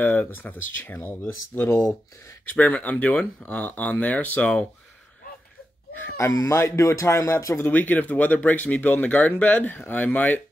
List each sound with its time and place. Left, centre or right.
0.0 s speech: left
2.4 s speech: left
6.1 s speech: left
6.6 s speech: left
7.1 s speech: left
7.6 s speech: left